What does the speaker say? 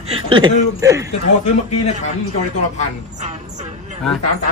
คือจะโทรซื้อเมื่อกี้นะถามโจในตัวละพัน ฮะ สาม